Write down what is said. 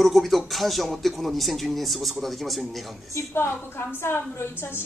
喜びと感謝を持ってこの2012年過ごすことができますように願うんです。 기뻐하고 감사함으로.